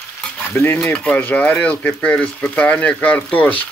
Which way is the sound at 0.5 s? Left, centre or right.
Left.